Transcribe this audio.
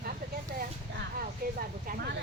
ครับไปแก้แซงโอเคบายบาย.